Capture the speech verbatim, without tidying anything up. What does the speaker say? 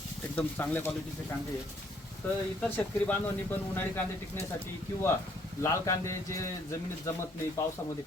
एकदम चांगल्या क्वालिटीचे कांदे आहेत. तर इतर शेतकरी बांधवांनी पण उन्हाळी कांदे टिकण्यासाठी किंवा लाल कांदे जे जमिनीत जमत नाही, पावसामध्ये.